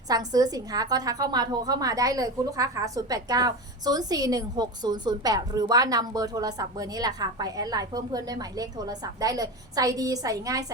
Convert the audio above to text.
สั่งซื้อสินค้าก็ทักเข้ามาโทรเข้ามาได้เลยคุณลูกค้าขา 089 041 6008 หรือว่านำเบอร์โทรศัพท์เบอร์นี้แหละค่ะ ไป add ไลน์เพิ่มเพื่อนด้วยหมายเลขโทรศัพท์ได้เลยใส่ดีใส่ง่ายใส่